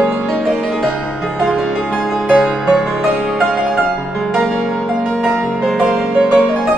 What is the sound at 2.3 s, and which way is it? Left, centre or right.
Music, centre.